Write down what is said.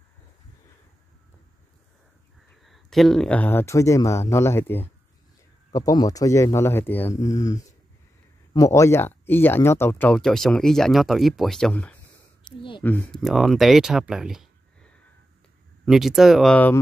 Thế tshuaj yej mas no lawv hais tias, koj paub mas tshuaj yej no lawv hais tias muaj ob yam, ib yam nyob tau 60 xyoo, ib yam nyob tau 100 xyoo. Nyob ntev tshaj plaws li. Nws tsis txawj.